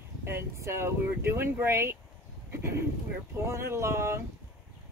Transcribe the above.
And so we were doing great. We were pulling it along.